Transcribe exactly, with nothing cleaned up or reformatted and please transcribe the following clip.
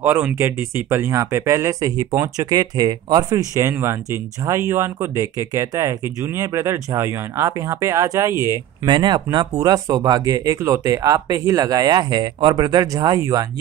और उनके डिसिपल यहाँ पे पहले से ही पहुंच चुके थे। और फिर शेन वानजिन झा युआन को देख के कहता है कि जूनियर ब्रदर झा युआन, आप यहाँ पे आ जाइए, मैंने अपना पूरा सौभाग्य इकलौते आप पे ही लगाया है। और ब्रदर झा युआन,